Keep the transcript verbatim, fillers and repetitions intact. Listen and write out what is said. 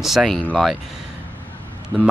Insane. Like, the